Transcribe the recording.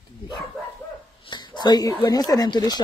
To the shop. So when you send them to the shop,